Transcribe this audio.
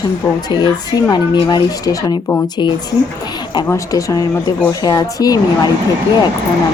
পৌঁছে গেছি, মানে মেমারি স্টেশনে পৌঁছে গেছি। এখন স্টেশনের মধ্যে বসে আছি। মেমারি থেকে এখন।